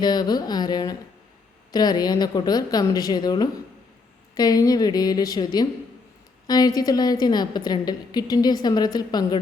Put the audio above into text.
നേതാവ് ആരാണ്? ഉത്തരം അറിയാവുന്ന കൂട്ടുകാർ കമൻറ്റ് ചെയ്തോളൂ. കഴിഞ്ഞ വീഡിയോയിലെ ചോദ്യം, 1942-ൽ ക്വിറ്റ് ഇന്ത്യ സമരത്തിൽ പങ്കെടുത്ത.